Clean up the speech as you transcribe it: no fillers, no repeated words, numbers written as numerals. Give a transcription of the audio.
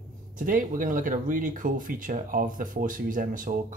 Today we're going to look at a really cool feature of the 4 Series MSO.